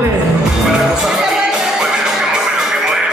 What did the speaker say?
Para gozar la vida.